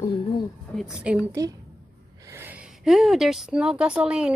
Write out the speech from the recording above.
Oh no, it's empty. Oh, there's no gasoline.